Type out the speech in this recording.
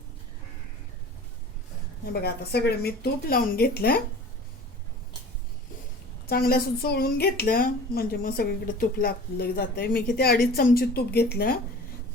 हे बघा, आता सगळं मी तूप लावून घेतलं, चांगलं असं चोळून घेतलं म्हणजे मग सगळीकडे तूप लागलं जातंय. मी किती 2.5 चमचे तूप घेतलं.